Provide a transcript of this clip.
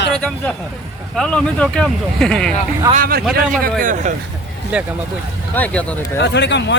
હાલો મિત્રો, કેમ છો? આ અમારે કિરણજી કાકા. લે કામાં બોલ. કાંઈ કહેતો નહીં ભાઈ. થોડીક આમ.